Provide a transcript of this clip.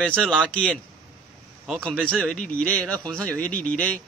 是拉电，哦，compressor 有一粒 relay，那风扇有一粒 relay。